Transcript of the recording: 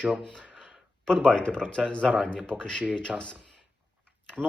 Що подбайте про це зарані, поки ще є час. Ну,